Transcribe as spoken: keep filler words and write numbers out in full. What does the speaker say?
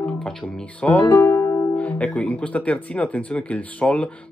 Faccio Mi Sol. Ecco, in questa terzina attenzione che il Sol